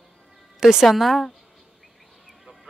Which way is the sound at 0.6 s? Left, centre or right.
Centre.